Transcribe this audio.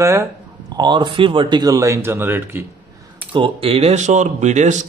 और फिर vertical line generate की। तो ए डैश और बी डैश।